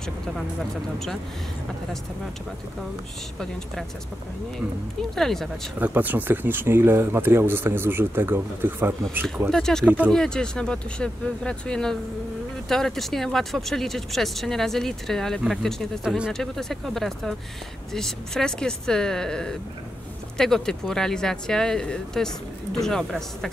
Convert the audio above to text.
Przygotowane bardzo dobrze, a teraz trzeba tylko podjąć pracę spokojnie i ją zrealizować. A tak patrząc technicznie, ile materiału zostanie zużytego, tych farb na przykład? To ciężko litrów? Powiedzieć, no bo tu się pracuje, no teoretycznie łatwo przeliczyć przestrzeń razy litry, ale praktycznie to jest trochę inaczej, bo to jest jak obraz. To fresk jest tego typu realizacja, to jest duży obraz, tak.